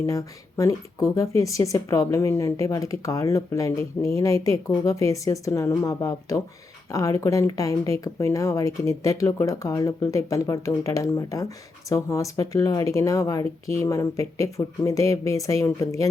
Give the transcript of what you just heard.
మనం ఎక్కువగా ఫేస్ చేసే ప్రాబ్లం ఏంటంటే వాడికి కాళ్ళు నొప్పులండి. నేనైతే ఎక్కువగా ఫేస్ చేస్తున్నాను మా బాబుతో. ఆడుకోవడానికి టైం లేకపోయినా వాడికి నిద్దట్లో కూడా కాళ్ళు నొప్పులతో ఇబ్బంది పడుతూ ఉంటాడనమాట. సో హాస్పిటల్లో అడిగినా వాడికి మనం పెట్టే ఫుడ్ మీదే బేస్ అయి ఉంటుంది.